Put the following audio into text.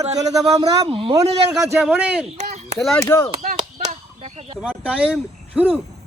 চলে যাবো আমরা মনিরের কাছে। মনির, চলে আসো, তোমার টাইম শুরু।